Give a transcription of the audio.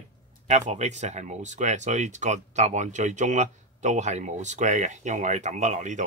F of x 係冇 square，所以個答案最終咧都係冇 square 嘅，因為我哋抌翻落呢度。